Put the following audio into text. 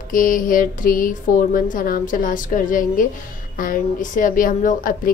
के hair 3-4 months आराम से लास्ट कर जाएंगे। एंड इसे अभी हम लोग अप्लाई।